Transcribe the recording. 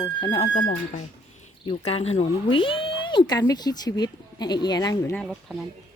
แล้วแม่อ้อมก็มองไป อยู่กลางถนนวิ่งกันไม่คิดชีวิตไอเอียนั่งอยู่หน้ารถคันนั้น